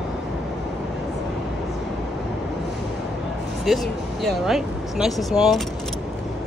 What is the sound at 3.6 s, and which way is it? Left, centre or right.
Speech, centre.